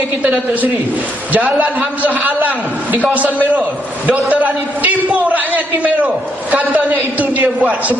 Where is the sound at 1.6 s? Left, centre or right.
Right.